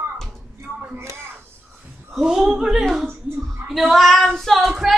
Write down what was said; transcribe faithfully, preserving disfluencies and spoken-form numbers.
Over there. You know I'm so crazy.